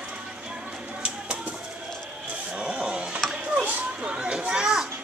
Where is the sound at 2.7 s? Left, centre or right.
Right.